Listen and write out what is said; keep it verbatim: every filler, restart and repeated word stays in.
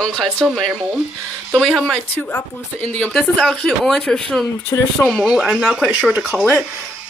Clydesdale Mare mold. Then we have my two Appaloosa Indigo. This is actually only traditional traditional mold. I'm not quite sure what to call it.